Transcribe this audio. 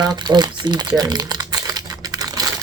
Black obsidian.